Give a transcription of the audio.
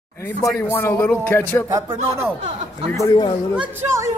Anybody want a little ketchup? Pepper? No. Anybody want a little?